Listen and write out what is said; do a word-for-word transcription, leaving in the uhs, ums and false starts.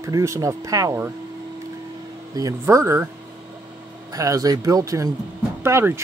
Produce enough power, the inverter has a built-in battery